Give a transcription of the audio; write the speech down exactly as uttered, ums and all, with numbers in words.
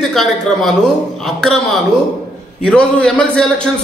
కార్యక్రమాలు, అక్రమాలు. ఈరోజు ఎమ్మెల్సీ ఎలక్షన్స్.